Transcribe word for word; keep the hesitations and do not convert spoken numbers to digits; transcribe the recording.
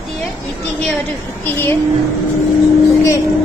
Hitti hi, hitti hi. Okay.